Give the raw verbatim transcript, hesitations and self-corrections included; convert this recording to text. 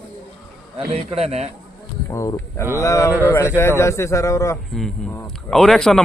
ಎಲ್ಲ ಈ ಕಡೆನೆ. ಅವರು. ಎಲ್ಲ ವ್ಯವಸಾಯ ಜಾಸ್ತಿ ಸರ್ ಅವರು. ಹ್ಞೂ ಹ್ಞೂ ಅವ್ರು ಯಾಕೆ ಸರ್?